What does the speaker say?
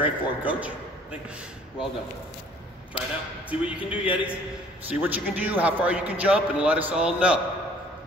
Great form, Coach. Thanks. Well done. Try it out. See what you can do, Yetis. See what you can do, how far you can jump, and let us all know.